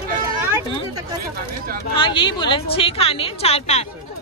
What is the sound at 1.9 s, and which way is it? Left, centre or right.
A woman's voice, centre.